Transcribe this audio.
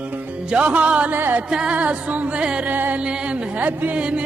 Cehalete son verelim hepimiz.